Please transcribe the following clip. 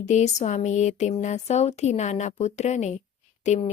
સ્વામીએ તેમના સૌથી નાના પુત્રને તેમની